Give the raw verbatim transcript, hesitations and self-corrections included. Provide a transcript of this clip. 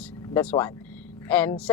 That's one. And.